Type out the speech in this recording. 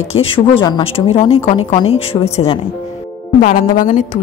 শুভ জন্মাষ্টমীর অনেক অনেক অনেক শুভেচ্ছা জানাই। বারান্দা বাগানে।